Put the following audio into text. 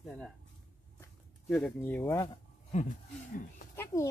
Đây nè. Chưa được nhiều á. Cắt nhiều.